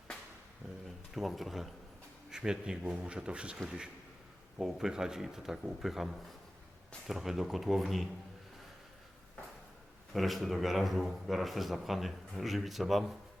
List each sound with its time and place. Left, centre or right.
1.1 s a man's voice: centre
2.3 s speech: centre
4.6 s a man's voice: centre
10.1 s a man's voice: centre